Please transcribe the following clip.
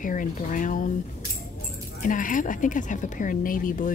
Pair in brown. And I think I have a pair in navy blue.